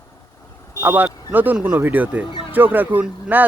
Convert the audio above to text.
আবার নতুন কোনো ভিডিওতে। চোখ রাখুন না।